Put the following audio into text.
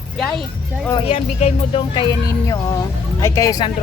Jai, oh, yan, bigay mo doon kay ninyo, oh. Ay, kay Sandro.